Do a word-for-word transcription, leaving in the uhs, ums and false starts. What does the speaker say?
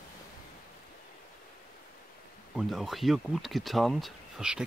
Und auch hier gut getarnt versteckt.